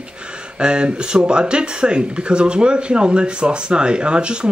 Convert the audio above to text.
But I did think, because I was working on this last night and I just